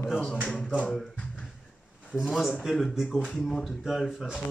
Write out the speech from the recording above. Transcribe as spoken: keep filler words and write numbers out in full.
Ensemble en même temps. Euh, pour moi, c'était le déconfinement total, façon.